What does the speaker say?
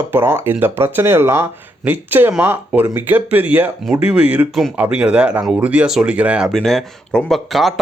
அப்புறம் இந்த பிரச்சனையெல்லாம் நிச்சயமாக ஒரு மிகப்பெரிய முடிவு இருக்கும் அப்படிங்கிறத நாங்கள் உறுதியாக சொல்லிக்கிறேன் அப்படின்னு ரொம்ப.